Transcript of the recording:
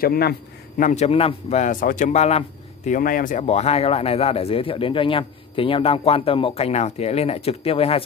5, 5.5 và 6.35. Thì hôm nay em sẽ bỏ hai cái loại này ra để giới thiệu đến cho anh em. Thì anh em đang quan tâm mẫu cành nào thì hãy liên hệ trực tiếp với hai.